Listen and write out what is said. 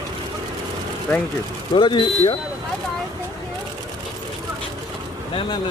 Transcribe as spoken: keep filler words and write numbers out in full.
Thank you. Nora ji, yeah? Bye bye, thank you.